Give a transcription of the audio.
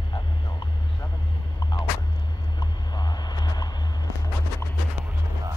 At the tone, 17 hours, 55 minutes, Coordinated Universal Time.